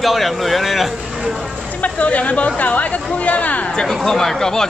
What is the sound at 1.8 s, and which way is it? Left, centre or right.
Speech, left.